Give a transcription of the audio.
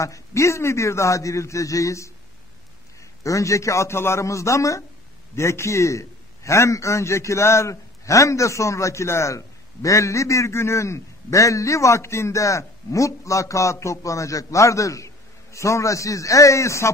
Biz mi bir daha dirilteceğiz? Önceki atalarımızda mı? De ki hem öncekiler hem de sonrakiler belli bir günün belli vaktinde mutlaka toplanacaklardır. Sonra siz ey